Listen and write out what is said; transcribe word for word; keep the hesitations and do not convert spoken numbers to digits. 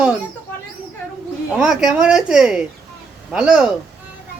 আমার কেমন হয়েছে? ভালো?